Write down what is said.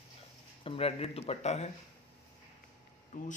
Embroidered दुपट्टा है। To.